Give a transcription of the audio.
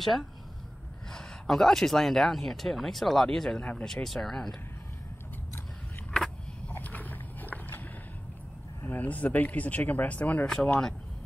I'm glad she's laying down here too. It makes it a lot easier than having to chase her around. And man, this is a big piece of chicken breast. I wonder if she'll want it.